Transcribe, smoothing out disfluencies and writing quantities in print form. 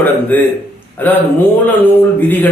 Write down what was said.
தொடர்ந்து, அதாவது மூல நூல் விதிகள்.